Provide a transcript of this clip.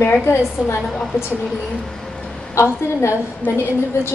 America is the land of opportunity. Often enough, many individuals.